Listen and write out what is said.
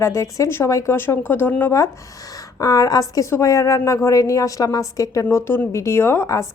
দেখছেন সবাইকে অসংখ্য ধন্যবাদ। আর আজকে সুমাইয়ার রান্নাঘরে নিয়ে আসলাম আজকে একটা নতুন ভিডিও।